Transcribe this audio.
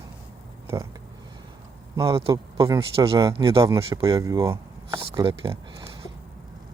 Tak. No ale to powiem szczerze, niedawno się pojawiło w sklepie.